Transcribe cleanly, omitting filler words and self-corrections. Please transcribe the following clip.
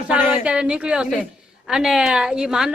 અત્યારે નીકળ્યો છે અને એ માન.